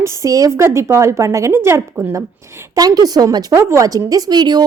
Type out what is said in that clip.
సేఫ్గా దీపావళి పండుగని జరుపుకుందాం. Thank you so much for watching this video.